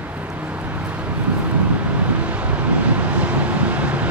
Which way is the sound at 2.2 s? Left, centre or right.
Right.